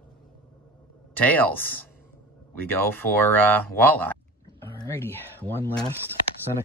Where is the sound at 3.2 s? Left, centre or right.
Centre.